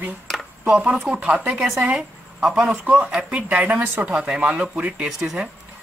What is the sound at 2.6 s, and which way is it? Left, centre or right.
Speech, centre.